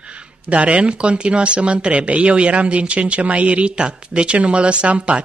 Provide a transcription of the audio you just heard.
Dar N continua să mă întrebe. Eu eram din ce în ce mai iritat. De ce nu mă lăsa în pace?